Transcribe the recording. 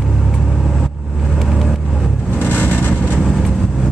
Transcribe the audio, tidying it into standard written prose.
(no speech)